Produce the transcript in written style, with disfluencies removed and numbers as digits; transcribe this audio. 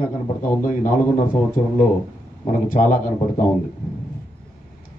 కనపడతా ఉందో ఈ 4.5 సంవత్సరంలో మనకు చాలా కనపడతా ఉంది.